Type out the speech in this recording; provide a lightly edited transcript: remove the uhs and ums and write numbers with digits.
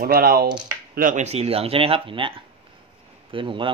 มติว่าเราเลือกเป็นสีเหลืองใช่ไหมครับ เห็นไหม พื้นผมก็ต้อง